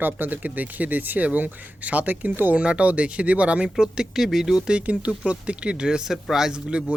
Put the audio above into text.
আপনাদেরকে দেখিয়ে দিচ্ছি এবং সাথে কিন্তু ওড়নাটাও দেখিয়ে দিব। আর আমি প্রত্যেকটি ভিডিওতেই কিন্তু প্রত্যেকটি ড্রেসের প্রাইসগুলি।